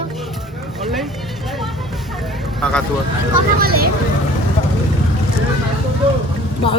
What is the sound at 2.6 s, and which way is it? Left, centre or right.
Speech, centre.